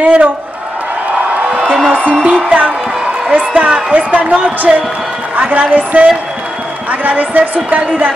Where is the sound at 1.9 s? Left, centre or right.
Right.